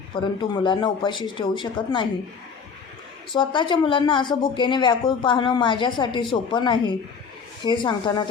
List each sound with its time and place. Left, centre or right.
0.1 s speech: centre
3.3 s speech: centre